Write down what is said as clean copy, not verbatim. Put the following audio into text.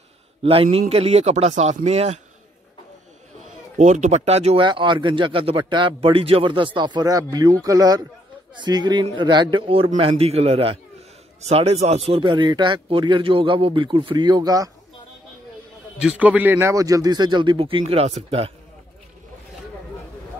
Lining के लिए कपड़ा साथ में है। और दुपट्टा जो है आरगंजा का दुपट्टा है। बड़ी जबरदस्त ऑफर है। Blue colour, sea green, red और मेहंदी कलर है। 750 रुपया रेट है। कोरियर जो होगा वो बिल्कुल फ्री होगा। जिसको भी लेना है वो जल्दी से जल्दी बुकिंग करा सकता है।